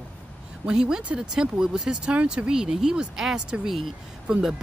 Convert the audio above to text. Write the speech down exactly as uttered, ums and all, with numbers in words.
When he went to the temple, it was his turn to read, and he was asked to read from the